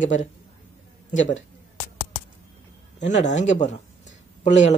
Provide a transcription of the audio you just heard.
இங்கே பாரு, இங்கே பாரு, என்னடா இங்கே பாரு. பிள்ளைகளை.